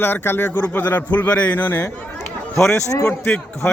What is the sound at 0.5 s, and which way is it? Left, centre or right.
A man's voice, left.